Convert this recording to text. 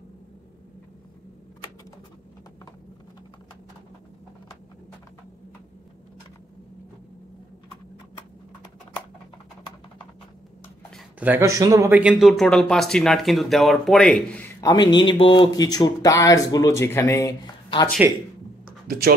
তো দেখো সুন্দরভাবে কিন্তু টোটাল 5টি নাট কিন্তু দেওয়ার পরে আমি নিয়ে নিব কিছু টায়ার্সগুলো যেখানে আছে। তো চলো।